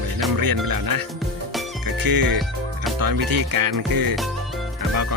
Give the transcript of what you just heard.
ได้นำเรียนไปแล้วนะ ก็คือขั้นตอนวิธีการคือ บ่าวก